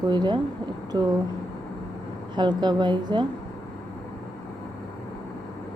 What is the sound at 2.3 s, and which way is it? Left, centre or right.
Speech, centre.